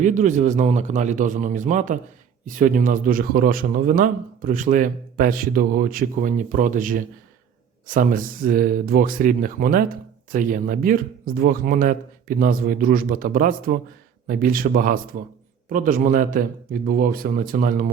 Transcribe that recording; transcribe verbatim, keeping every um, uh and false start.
Привіт, друзі! Ви знову на каналі Доза Нумізмата. І сьогодні в нас дуже хороша новина. Пройшли перші довгоочікувані продажі саме з двох срібних монет. Це є набір з двох монет під назвою «Дружба та братство. Найбільше багатство». Продаж монети відбувався в Національному